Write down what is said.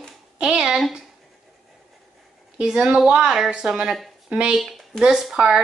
And he's in the water, so I'm going to make this part.